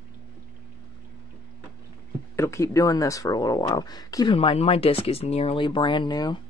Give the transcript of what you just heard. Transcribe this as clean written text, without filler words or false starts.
It'll keep doing this for a little while. Keep in mind, my disc is nearly brand new.